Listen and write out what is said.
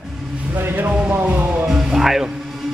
Wij hier allemaal wel. Ah joh.